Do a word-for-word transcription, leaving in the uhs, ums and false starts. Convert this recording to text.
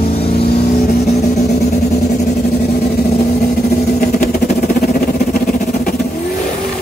(no speech)